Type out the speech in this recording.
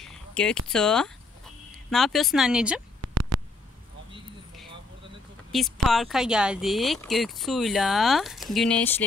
Göktuğ. Ne yapıyorsun anneciğim? Biz parka geldik. Göktuğ'yla güneşle.